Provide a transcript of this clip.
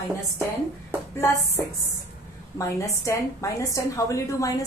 Minus 10 plus 6. Minus 10, minus 10, how will you do minus?